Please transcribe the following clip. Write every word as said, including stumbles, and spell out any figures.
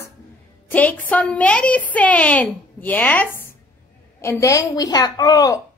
Take some medicine. Yes. And then we have, oh,